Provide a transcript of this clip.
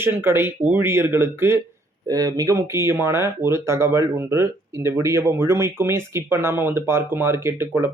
Ration கடை ஊழியர்களுக்கு மிக முக்கியமான ஒரு தகவல் ஒன்று. இந்த வீடியோவை முழுமைக்குமே ஸ்கிப் பண்ணாமல் வந்து பார்க்குமாறு கேட்டுக்கொள்ள.